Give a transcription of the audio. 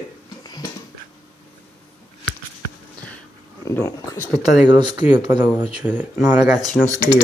Dunque, aspettate che lo scrivo e poi dopo faccio vedere. No ragazzi, non scrivo.